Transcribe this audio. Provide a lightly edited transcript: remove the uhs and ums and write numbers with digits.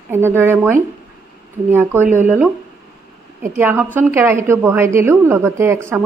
এনেদৰে মই ধুনীয়াকৈ লৈ ল'লোঁ। এতিয়া আহকচোন, কেৰাহীটো বহাই দিলোঁ, লগতে এক চামুচ।